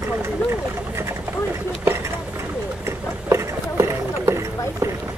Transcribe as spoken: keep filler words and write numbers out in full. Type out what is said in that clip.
No. Oh, it's just.